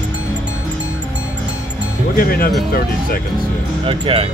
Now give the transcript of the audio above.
We'll give you another 30 seconds here. Okay.